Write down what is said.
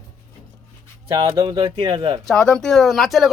চা দাম তো 3000। চা দাম 3000, না চাইলে।